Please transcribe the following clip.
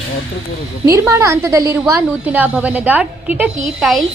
ನಿರ್ಮಾಣ ಹಂತದಲ್ಲಿರುವ ನೂತನ ಭವನದ ಕಿಟಕಿ, ಟೈಲ್ಸ್.